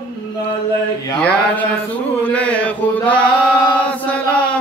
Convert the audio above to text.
अलैका। या रसूल खुदा सलाम।